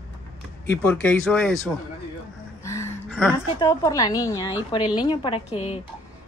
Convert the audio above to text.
¿Y por qué hizo eso? Más que todo por la niña y por el niño, para que